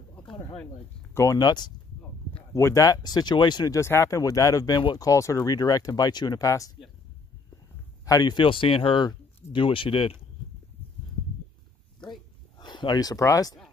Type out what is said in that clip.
Up on her hind legs. Going nuts? Oh, God. Would that situation that just happened, would that have been what caused her to redirect and bite you in the past? Yes. How do you feel seeing her do what she did? Great. Are you surprised?